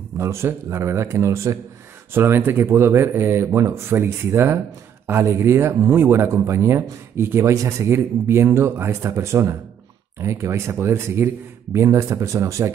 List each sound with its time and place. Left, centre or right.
0.2 s a man's voice: right
2.1 s a man's voice: right